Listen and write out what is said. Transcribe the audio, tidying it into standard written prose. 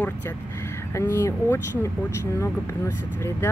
Портят. Они очень-очень много приносят вреда.